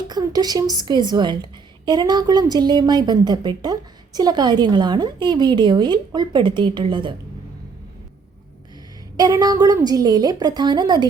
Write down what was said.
Welcome to Shim's Quiz World. Ernakulam ജില്ലയുമായി ബന്ധപ്പെട്ട ചില കാര്യങ്ങളാണ് ഈ വീഡിയോയിൽ ഉൾപ്പെടുത്തിയിട്ടുള്ളത്. എറണാകുളം ജില്ലയിലെ പ്രധാന നദികൾ.